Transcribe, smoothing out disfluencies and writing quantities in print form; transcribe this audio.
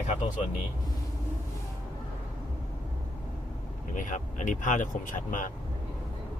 ครับตรงส่วนนี้ เห็นไหมครับ อันนี้ภาพจะคมชัดมาก